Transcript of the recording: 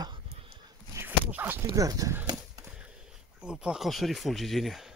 Și frumos peste gard. Opa, că o sări fulgi din ea.